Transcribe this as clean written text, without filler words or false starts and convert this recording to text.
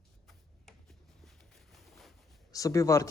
Собівартість.